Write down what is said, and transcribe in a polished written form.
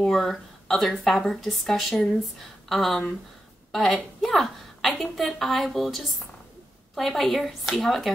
Or other fabric discussions. But yeah, I think that I will just play by ear, see how it goes.